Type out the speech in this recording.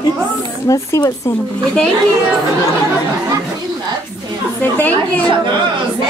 Let's see what Santa Say thank you. Say thank you.